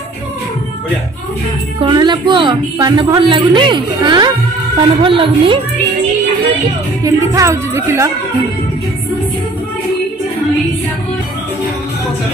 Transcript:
କଣ ହେଲା ପୁଅ, ପାନ ଭଲ ଲାଗୁନି? ହଁ, ପାନ ଭଲ ଲାଗୁନି? କେମିତି ଖାଉଛି ଦେଖିଲ।